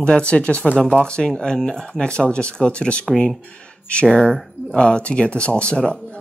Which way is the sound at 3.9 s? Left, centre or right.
Left.